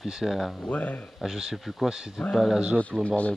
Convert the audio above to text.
Pissait à je sais plus quoi, si c'était pas l'azote ou un bordel.